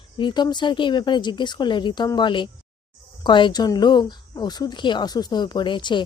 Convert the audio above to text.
রিতম স্যারকে এই ব্যাপারে জিজ্ঞেস করলে রিতম বলে, কয়েকজন লোক ওষুধ খেয়ে অসুস্থ হয়ে পড়েছে।